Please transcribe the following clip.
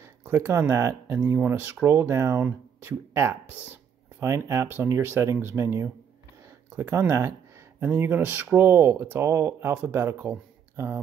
Click on that, and then you want to scroll down to Apps. Find Apps on your settings menu. Click on that, and then you're going to scroll. It's all alphabetical.